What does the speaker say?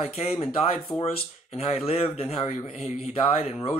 He came and died for us, and how he lived and how he died and rose.